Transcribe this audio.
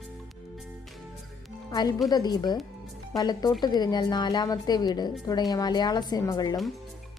അത്ഭുതദ്വീപ്, വലത്തോട്ട് തിരിഞ്ഞാൽ നാലാമത്തെ വീട് തുടങ്ങിയ മലയാള സിനിമകളിലും.